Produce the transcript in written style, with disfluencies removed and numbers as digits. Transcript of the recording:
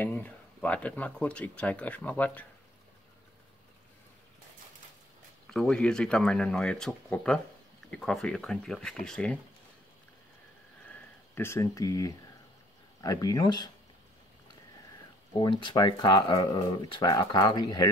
Wartet mal kurz, ich zeige euch mal was. So, hier seht ihr meine neue Zuchtgruppe. Ich hoffe, ihr könnt die richtig sehen. Das sind die Albinos und zwei Akari, helle.